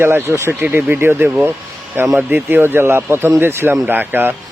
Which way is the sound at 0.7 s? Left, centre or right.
Right.